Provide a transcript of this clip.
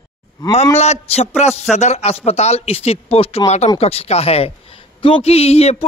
मामला छपरा सदर अस्पताल स्थित पोस्टमार्टम कक्ष का है, क्योंकि ये